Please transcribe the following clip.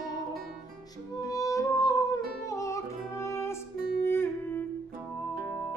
Scialoja che spicca.